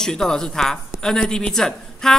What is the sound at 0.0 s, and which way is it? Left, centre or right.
Speech, centre.